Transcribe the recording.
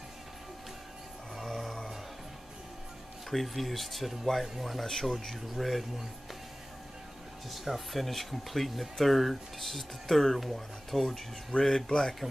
Previous to the white one, I showed you the red one. Just got finished completing the third. This is the third one. I told you it's red, black, and